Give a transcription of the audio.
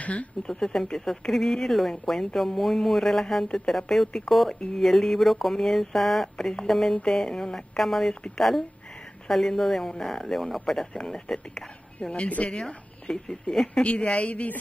Entonces empiezo a escribir, lo encuentro muy, muy relajante, terapéutico, y el libro comienza precisamente en una cama de hospital, saliendo de una operación estética. De una ¿En serio? Sí. Y de ahí.